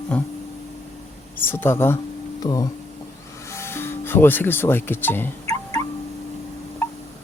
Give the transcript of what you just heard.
쓰다가 또 속을 새길 수가 있겠지.